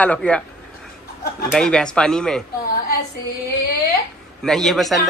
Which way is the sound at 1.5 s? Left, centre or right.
Centre.